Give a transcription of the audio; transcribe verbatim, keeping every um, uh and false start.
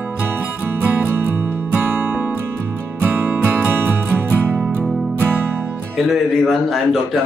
Hello everyone, I am Doctor